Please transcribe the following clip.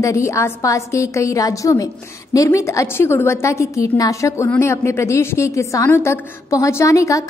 अंदर ही आसपास के कई राज्यों में निर्मित अच्छी गुणवत्ता के कीटनाशक उन्होंने अपने प्रदेश के किसानों तक पहुंचाने का।